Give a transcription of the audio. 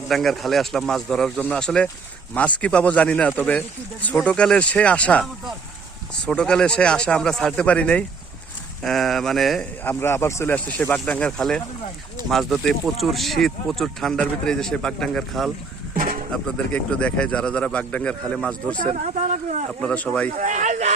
বাগডাঙ্গার খালে আসলাম মাছ ধরার জন্য। আসলে মাছ কি পাবো জানি না, তবে ছোটকালের সে আশা আমরা ছাড়তে পারি নাই। মানে আমরা আবার চলে আসছি সেই বাগডাঙ্গার খালে মাছ ধরতে। প্রচুর শীত, প্রচুর ঠান্ডার ভিতরে এই যে সেই বাগডাঙ্গার খাল আপনাদেরকে একটু দেখাই। যারা যারা বাগডাঙ্গার খালে মাছ ধরছেন আপনারা সবাই।